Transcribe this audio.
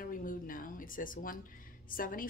Remove now. It says 170.